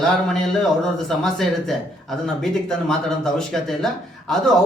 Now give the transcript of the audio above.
ಎಲ್ಲರ ಮನೆಯಲ್ಲೂ ಅವ್ರವ್ರದ್ದು ಸಮಸ್ಯೆ ಇರುತ್ತೆ, ಅದನ್ನು ಬೀದಿಗೆ ತಂದು ಮಾತಾಡೋಂಥ ಅವಶ್ಯಕತೆ ಇಲ್ಲ. ಅದು.